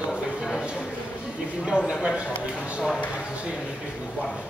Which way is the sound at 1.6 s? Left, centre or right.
Right.